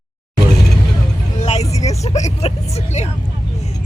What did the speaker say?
লাইসিং এর সময় করেছিলেন।